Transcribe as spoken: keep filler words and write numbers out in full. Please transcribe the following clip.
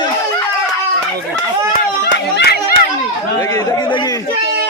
দেখি দেখি দেখি।